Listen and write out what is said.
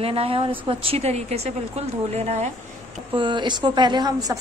लेना है और इसको अच्छी तरीके से बिल्कुल धो लेना है। इसको पहले हम सब।